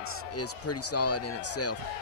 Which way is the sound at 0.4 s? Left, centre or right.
Left.